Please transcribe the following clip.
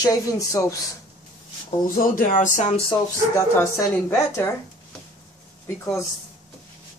Shaving soaps, although there are some soaps that are selling better because